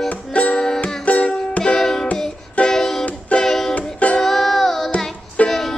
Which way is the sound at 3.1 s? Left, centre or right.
Left.